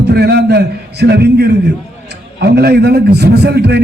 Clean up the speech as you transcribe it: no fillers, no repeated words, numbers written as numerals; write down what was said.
துறையில அந்த சில விங்கு இருக்கு. அவங்களாம் இதெல்லாம் ஸ்பெஷல் ட்ரைனிங்.